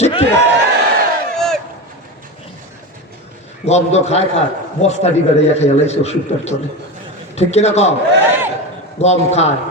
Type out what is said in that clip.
ঠিক কিনা? গম তো খায় খায় বস্তাটি বেড়াইয়া খাইয়া লাইছে ওষুধ তলে, ঠিক কিনা কম? গম খায়।